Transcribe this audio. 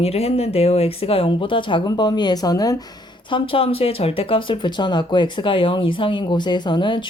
정의를 했는데요. x가 0보다 작은 범위에서는 3차 함수의 절대값을 붙여놨고 x가 0 이상인 곳에서는